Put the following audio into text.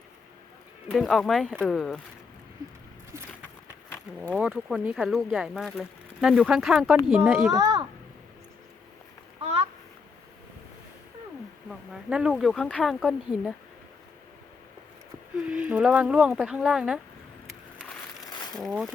ดึงออกไหมเออโอ้ทุกคนนี่ค่ะลูกใหญ่มากเลย นั่นอยู่ข้างๆก้อนหินนะอีกอะ ออก บอกมา นั่นลูกอยู่ข้างๆก้อนหินนะ หนูระวังร่วงไปข้างล่างนะ โอ้